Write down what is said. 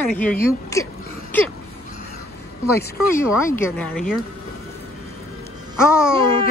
Out of here, you. Get. I'm like, screw you, I ain't getting out of here. Oh,